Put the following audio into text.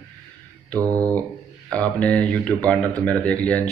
तो आपने YouTube partner तो मेरा देख लिया।